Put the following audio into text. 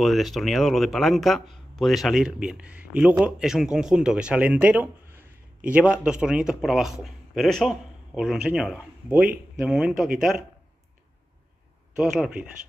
De destornillador o de palanca puede salir bien. Y luego es un conjunto que sale entero y lleva dos tornillitos por abajo. Pero eso os lo enseño ahora. Voy de momento a quitar todas las bridas.